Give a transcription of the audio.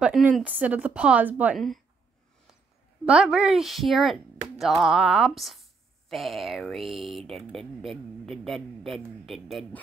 Button instead of the pause button. But we're here at Dobbs Ferry.